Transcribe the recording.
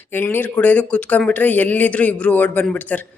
ಎಳ್ನೀರು ಕುಡಿಯೋದಕ್ಕೆ ಕುತ್ಕೊಂಡ್ಬಿಟ್ರೆ ಎಲ್ಲಿದ್ರು ಇಬ್ಬರು ಓಡಿ ಬಂದ್ಬಿಡ್ತಾರೆ.